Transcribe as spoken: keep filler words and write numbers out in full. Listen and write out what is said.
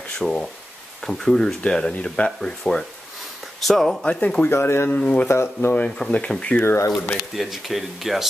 Actual computer's dead. I need a battery for it. So I think we got in without knowing from the computer. I would make the educated guess.